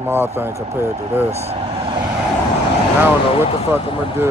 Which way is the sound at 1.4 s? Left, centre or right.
Right.